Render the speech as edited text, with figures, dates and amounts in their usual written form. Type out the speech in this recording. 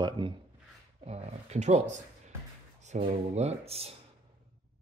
Button controls. So let's